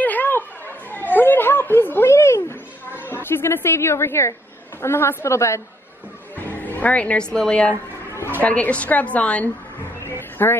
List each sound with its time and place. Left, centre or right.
0.0 s chatter: left
2.1 s a sound: left
3.0 s a man's voice: left
6.3 s a woman's voice: left
10.4 s a woman's voice: left